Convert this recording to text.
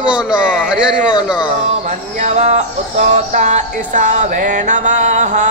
ବୋଲ, ହରି ହରି ବୋଲ। मन्यव उतोता इषावे नमः।